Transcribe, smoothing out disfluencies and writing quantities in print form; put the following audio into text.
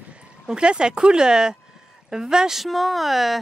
Donc là, ça coule vachement.